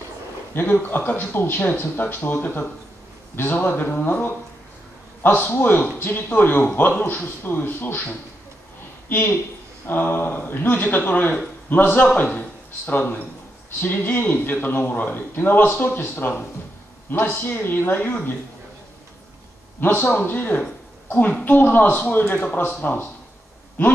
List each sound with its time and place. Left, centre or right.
0.6 s a man's voice: left
9.8 s a man's voice: left
19.8 s a man's voice: left